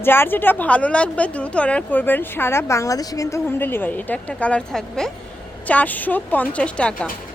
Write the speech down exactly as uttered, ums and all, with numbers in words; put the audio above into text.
যার যেটা ভালো লাগবে দ্রুত অর্ডার করবেন, সারা বাংলাদেশে কিন্তু হোম ডেলিভারি। এটা একটা কালার থাকবে, চারশো পঞ্চাশ টাকা।